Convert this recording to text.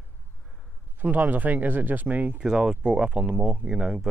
Sometimes I think, is it just me? Because I was brought up on the moor, you know,